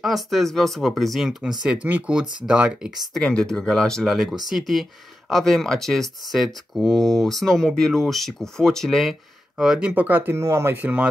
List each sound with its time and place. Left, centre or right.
0.0 s speech: centre
1.4 s speech: centre
3.2 s speech: centre
9.6 s speech: centre